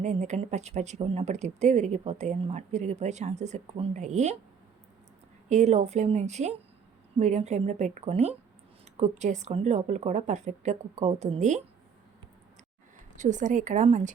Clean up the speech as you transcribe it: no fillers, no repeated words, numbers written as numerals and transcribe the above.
ఎందుకంటే పచ్చి పచ్చిగా ఉన్నప్పుడు తిప్పితే విరిగిపోతాయి అన్నమాట, విరిగిపోయే ఛాన్సెస్ ఎక్కువ ఉంటాయి. ఇది లో ఫ్లేమ్ నుంచి మీడియం ఫ్లేమ్లో పెట్టుకొని కుక్ చేసుకోండి. లోపల కూడా పర్ఫెక్ట్గా కుక్ అవుతుంది. చూసారా, ఇక్కడ మంచి.